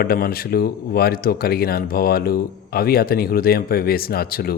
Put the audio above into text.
మనుషులు, వారితో కలిగిన అనుభవాలు, అవి అతని హృదయంపై వేసిన అచ్చులు.